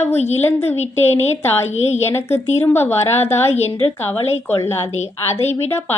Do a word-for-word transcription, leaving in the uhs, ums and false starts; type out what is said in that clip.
இழந்து விட்டேனே தாயே, எனக்கு திரும்ப வராதா என்று கவலை கொள்ளாதே. அதைவிட.